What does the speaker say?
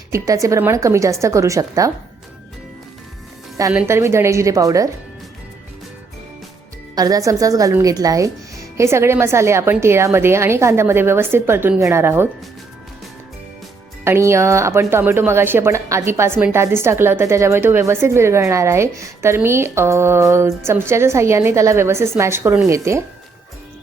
तिखटाचे प्रमाण कमी जास्त करू शकता. त्यानंतर मी धणे जिरे पावडर अर्धा चमचाच घालून घेतला आहे. हे सगळे मसाले आपण तेलामध्ये आणि कांद्यामध्ये व्यवस्थित परतून घेणार आहोत. आणि आपण टोमॅटो मगाशी आपण आधी 5 मिनटं आधीच टाकला होता, त्याच्यामुळे तो व्यवस्थित विरघळणार आहे. तर मी चमच्याच्या साह्याने त्याला व्यवस्थित स्मॅश करून घेते.